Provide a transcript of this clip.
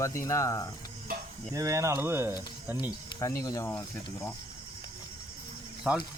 பார்த்தீங்கன்னா தேவையான அளவு தண்ணி. தண்ணி கொஞ்சம் சேர்த்துக்கிறோம். சால்ட்.